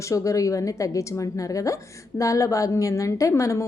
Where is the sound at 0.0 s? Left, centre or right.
Left.